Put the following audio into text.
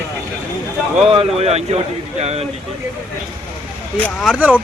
கோவாவில் போய் அங்கே ஓட்டிக்கிட்டு இருக்கேன் வண்டிக்கு. அடுத்த.